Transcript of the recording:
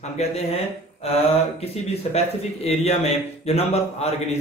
हम कहते हैं किसी भी स्पेसिफिक एरिया में जो नंबर ऑफ।